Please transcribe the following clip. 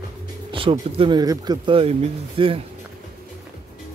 Ще опитаме рибката и мидите.